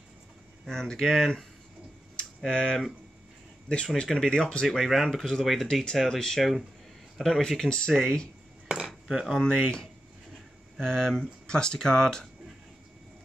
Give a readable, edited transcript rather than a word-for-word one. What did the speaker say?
And again, this one is going to be the opposite way round because of the way the detail is shown. I don't know if you can see, but on the plasticard